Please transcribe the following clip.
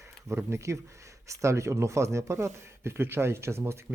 Виробників ставлять однофазний апарат, підключають через мостик.